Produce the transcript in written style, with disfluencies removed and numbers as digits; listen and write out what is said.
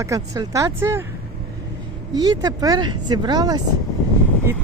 Консультацію і тепер зібралась.